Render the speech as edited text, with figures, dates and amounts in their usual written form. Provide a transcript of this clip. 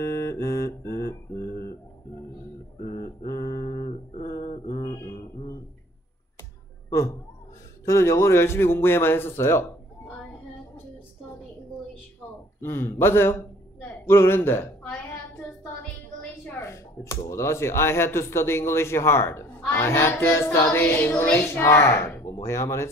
저는 영어를 열심히 공부해야만 했었어요. I had to study English hard. 맞아요. 네. 뭐라 그랬는데? I had to study English hard. 그렇죠. 다시 I had to study English hard. I had to study English hard. 뭐뭐 해야만.